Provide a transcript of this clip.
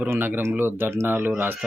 నగరంలో ధర్నాలు, రాస్తా.